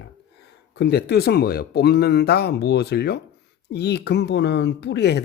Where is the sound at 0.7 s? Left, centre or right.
Left.